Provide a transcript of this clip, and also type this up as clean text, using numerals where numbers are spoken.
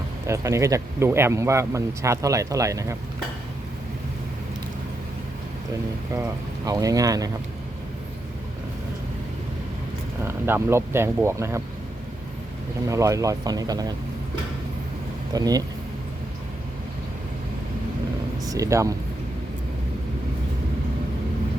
แต่คราวนี้ก็จะดูแอมป์ว่ามันชาร์จเท่าไหร่เท่าไหร่นะครับ ตัวนี้ก็เอาง่ายๆนะครับ ดำลบแดงบวกนะครับ ทำให้ลอยลอยฝั่งนี้ก่อนแล้วกัน ตัวนี้ สีดำ